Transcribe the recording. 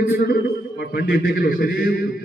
వాడు బండి ఇంటికి వస్తూనే ఉంటుంది.